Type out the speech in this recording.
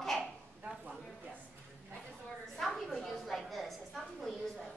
Okay. That one, yes. Some people use like this, and some people use like.